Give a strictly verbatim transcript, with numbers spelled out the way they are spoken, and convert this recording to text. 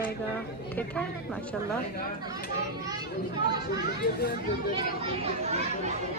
जाएगा, ठीक है, माशाल्लाह।